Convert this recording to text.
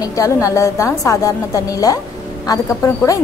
பண்ணிக்கிட்டாலும் நல்லது தான் சாதாரண தண்ணியில். அதுக்கப்புறம் கூட.